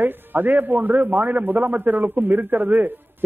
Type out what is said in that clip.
அதே போன்று மாநில முதலமைச்சர்களுக்கும் இருக்கிறது.